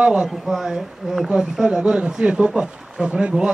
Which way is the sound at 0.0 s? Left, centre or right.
Centre.